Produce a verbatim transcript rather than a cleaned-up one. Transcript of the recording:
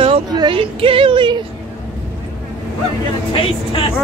L J and Kaylee. Taste test.